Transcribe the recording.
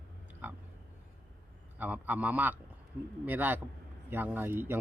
ครับ เอามามากไม่ได้ครับยัง